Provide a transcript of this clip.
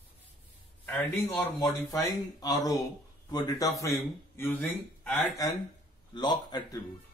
Adding or modifying a row to a data frame using add and lock attribute.